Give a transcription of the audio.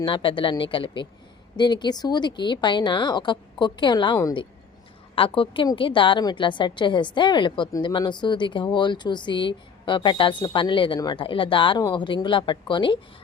పెద్దలన్నీ కలిపి. దీనికి సూదికి పైన ఒక కొక్కెంలా ఉంది. ఆ కొక్కెంకి దారం ఇట్లా సెట్ చేసేస్తే వెళ్ళిపోతుంది. మనం సూదికి హోల్ చూసి పెట్టాల్సిన పని లేదనమాట. ఇలా దారం ఒక రింగులా పట్టుకొని